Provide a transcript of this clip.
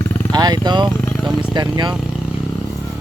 Ah, ito. Ito, mister nyo.